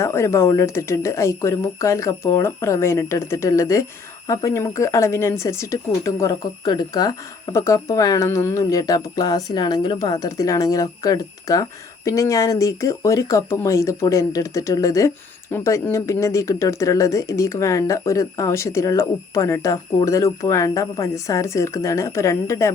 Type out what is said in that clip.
ഒരു ബൗളെടുത്തിട്ടുണ്ട്. അതിക്കൊരു 3/4 കപ്പോളം റവേനിട്ടെടുത്തിട്ടുള്ളത്. അപ്പോൾ നമുക്ക് അളവിനനുസരിച്ചിട്ട് കൂട്ടും കുറക്കൊക്കെ എടുക്കുക. അപ്പോൾ കപ്പ് വേണമെന്നൊന്നുമില്ല കേട്ടോ. അപ്പോൾ ഗ്ലാസ്സിലാണെങ്കിലും പാത്രത്തിലാണെങ്കിലും ഒക്കെ എടുക്കുക. പിന്നെ ഞാൻ ഇതിലേക്ക് 1 കപ്പ് മൈദപ്പൊടി എന്റെ എടുത്തിട്ടുള്ളത്. അപ്പോൾ പിന്നെ ഇതിലേക്ക് ഇട്ട് കൊടുത്തിട്ടുള്ളത് ഇതിലേക്ക് വേണ്ട ഒരു ആവശ്യത്തിനുള്ള ഉപ്പാണ് കേട്ടോ. കൂടുതൽ ഉപ്പ് വേണ്ട. അപ്പോൾ പഞ്ചസാര ചേർക്കുന്നതാണ്. അപ്പോൾ 2.